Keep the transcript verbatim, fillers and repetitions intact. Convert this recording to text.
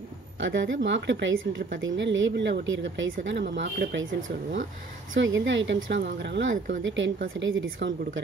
அதாவது மார்க்டு ப்ரைஸ்ன்றது பார்த்தீங்கன்னா லேபிளில் ஒட்டி இருக்க ப்ரைஸை தான் நம்ம மார்க்டு ப்ரைஸ்ன்னு சொல்லுவோம். ஸோ எந்த ஐட்டம்ஸ்லாம் வாங்குறாங்களோ அதுக்கு வந்து ten percentage discount கொடுக்குறாங்க.